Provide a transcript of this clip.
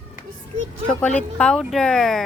Chocolate powder.